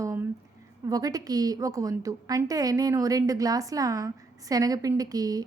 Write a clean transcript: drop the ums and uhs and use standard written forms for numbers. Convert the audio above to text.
ఒకటికి ఒక వంతు, అంటే నేను 2 గ్లాసుల శనగపిండికి.